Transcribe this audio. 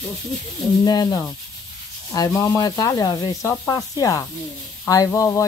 Tô assustando. Né não. Aí mamãe tá ali, ó, veio só passear. Aí vovó.